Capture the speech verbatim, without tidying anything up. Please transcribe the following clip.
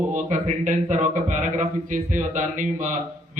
ఒక సెంటెన్స్ ఒక పారాగ్రాఫ్ ఇచ్చేస్తే దాన్ని.